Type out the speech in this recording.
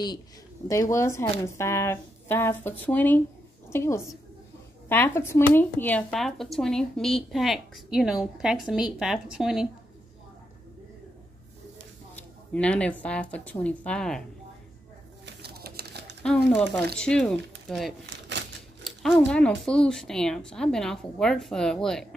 They was having five for 20. I think it was 5 for 20. Yeah, 5 for 20 meat packs. You know, packs of meat, 5 for 20. Now they're 5 for 25. I don't know about you, but I don't got no food stamps. I've been off of work for what?